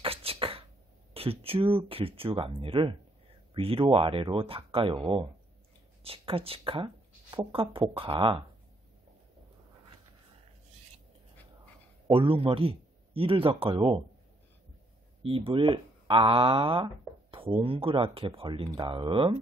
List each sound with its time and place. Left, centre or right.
0.0 s a sound: centre
1.1 s speech: centre
6.0 s speech: centre
12.1 s speech: centre
15.2 s speech: centre